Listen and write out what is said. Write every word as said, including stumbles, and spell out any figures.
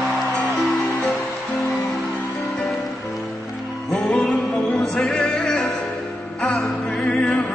Holy Moses, I've been.